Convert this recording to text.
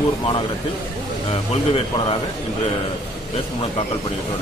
மாநகரத்தில் கொள்கை வேட்பாளராக இன்று வேட்புமனு தாக்கல் பண்ணுகின்றோம்.